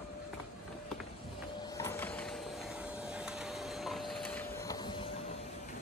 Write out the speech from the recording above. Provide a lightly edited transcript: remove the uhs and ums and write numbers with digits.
(no speech)